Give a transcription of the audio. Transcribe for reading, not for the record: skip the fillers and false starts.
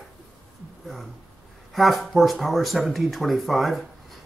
Half horsepower, 1725.